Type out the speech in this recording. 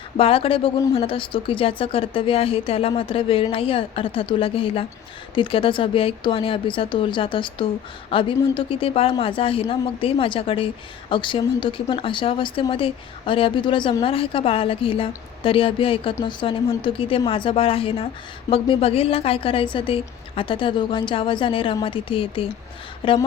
बाळाकडे बघून म्हणत असतो की ज्याचं कर्तव्य आहे त्याला मात्र वेळ नाही अर्था तुला घ्यायला. तितक्यातच अभि ऐकतो आणि अभिचा तोल जात असतो. अभि म्हणतो की ते बाळ माझं आहे ना, मग दे माझ्याकडे. अक्षय म्हणतो की पण अशा अवस्थेमध्ये अरे अभि तुला जमणार आहे का बाळाला घ्यायला? तरी अभि ऐकत नसतो आणि म्हणतो की ते माझं बाळ आहे ना, मग मी बघेल ना काय करायचं ते. आता त्या दोघांच्या आवाजाने रमा तिथे येते. रमा.